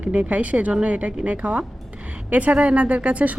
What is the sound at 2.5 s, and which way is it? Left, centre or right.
Speech, right.